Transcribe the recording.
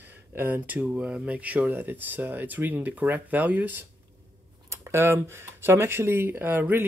and to make sure that it's reading the correct values. So I'm actually really